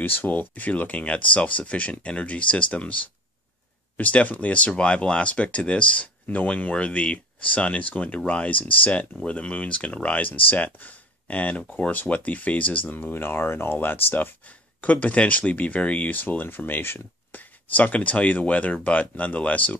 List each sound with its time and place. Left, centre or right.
0.0 s speech: left
14.8 s speech: left